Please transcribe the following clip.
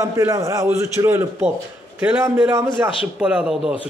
Pelam, ha, o'zi chiroyli pop. Telam beramiz, yaxshi bo'ladi xudo.